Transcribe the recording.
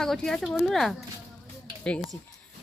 ঠিক আছে বন্ধুরা, পেয়ে গেছি।